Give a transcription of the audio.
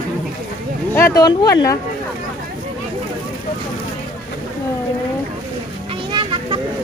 เออตัวอ้วนๆเนาะ โอ้ อันนี้น่ารักปะ